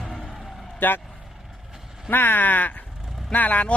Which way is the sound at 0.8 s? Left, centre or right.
Left.